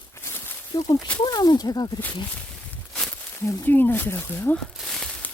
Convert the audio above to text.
조금 피곤하면 제가 그렇게 염증이 나더라고요.